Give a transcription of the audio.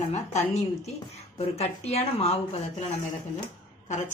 நம்ம தண்ணி ஊற்றி ஒரு கட்டியான மாவு பதத்தில் நம்ம இதை கொஞ்சம் கரைச்சி.